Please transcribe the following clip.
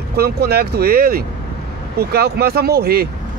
Quando eu conecto ele, o carro começa a morrer.